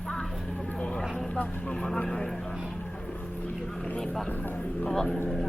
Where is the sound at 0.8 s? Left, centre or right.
Left.